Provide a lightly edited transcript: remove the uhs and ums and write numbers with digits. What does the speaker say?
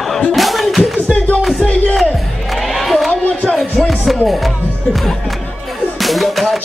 Y'all ready to keep this thing going? Say yeah. Well, I want y'all to drink some more. We got the hot.